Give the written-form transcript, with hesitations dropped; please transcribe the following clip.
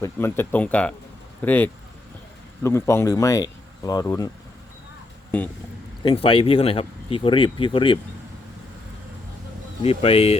มันจะตรงกับเลข ลูกปิงปองหรือไม่รอรุ้น เร่งไฟพี่เขาหน่อยครับ พี่เขารีบ พี่เขารีบ รีบไป